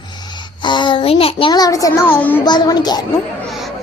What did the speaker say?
പിന്നെ ഞങ്ങൾ അവിടെ ചെന്ന 9 മണിക്കായിരുന്നു.